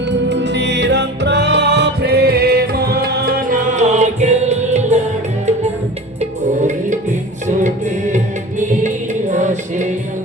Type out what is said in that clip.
నిరంతర ప్రేమ నాకెల్లడల కురిపించుటే నీ ఆశయం.